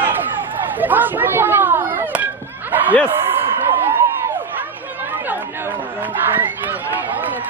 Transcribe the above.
Yes.